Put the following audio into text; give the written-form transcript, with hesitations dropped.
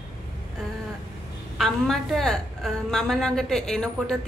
අම්මට මම ළඟට එනකොට.